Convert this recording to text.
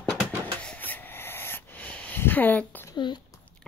Evet.